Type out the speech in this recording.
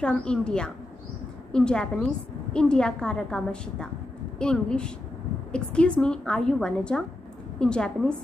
From India. In Japanese, India kara kamashita. In English, excuse me, are you Vanaja? In Japanese,